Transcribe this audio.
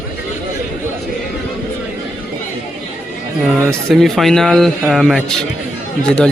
Semifinal match, যে দল।